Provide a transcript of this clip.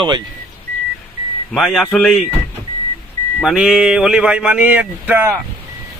ভাই। ভাই আসলেই মানে অলি ভাই মানে একটা।